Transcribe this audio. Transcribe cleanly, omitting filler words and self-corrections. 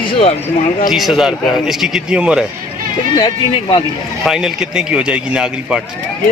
30,000 रुपया। इसकी कितनी उम्र है? 3 एक माह की है। फाइनल कितने की हो जाएगी नागरी पाट?